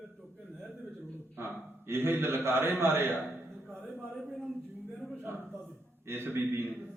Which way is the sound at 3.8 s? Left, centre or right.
Right.